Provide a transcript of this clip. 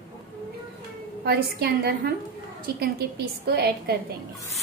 और इसके अंदर हम चिकन के पीस को ऐड कर देंगे।